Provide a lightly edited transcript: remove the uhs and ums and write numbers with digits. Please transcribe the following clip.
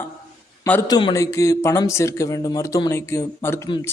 மருத்துவமனைக்கு பணம் சேர்க்க வேண்டும், மருத்துவமனைக்கு மருத்துவம்.